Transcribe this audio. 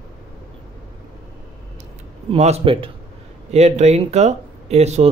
MOSFET ये drain का ये सोर्स।